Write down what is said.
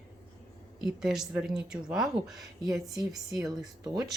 І теж зверніть увагу, я ці всі листочки.